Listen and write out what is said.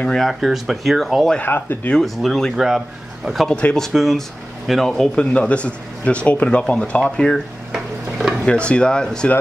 Reactors, but here all I have to do is literally grab a couple tablespoons, you know, just open it up on the top here. You guys see that? See that?